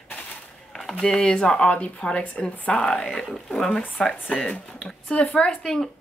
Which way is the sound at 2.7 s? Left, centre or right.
Centre.